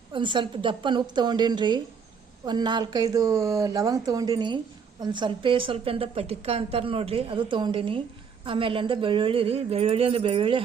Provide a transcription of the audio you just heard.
ಒಂದು ಸ್ವಲ್ಪ ದಪ್ಪನ ಉಪ್ಪು ತೊಗೊಂಡೀನಿ ರೀ. ಒಂದು ನಾಲ್ಕೈದು ಲವಂಗ ತೊಗೊಂಡಿನಿ. ಒಂದು ಸ್ವಲ್ಪ ಸ್ವಲ್ಪ ಅಂದ ಪಟಿಕ ಅಂತಾರೆ ನೋಡ್ರಿ, ಅದು ತೊಗೊಂಡಿನಿ. ಆಮೇಲೆ ಅಂದ್ರೆ ಬೆಳ್ಳುಳ್ಳಿ ರೀ. ಬೆಳ್ಳುಳ್ಳಿ ಅಂದ್ರೆ ಬೆಳ್ಳುಳ್ಳಿ.